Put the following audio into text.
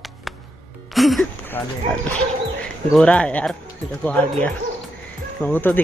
गोरा है यार, देखो आ गया। वो तो।